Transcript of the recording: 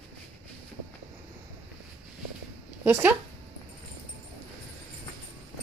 Let's go.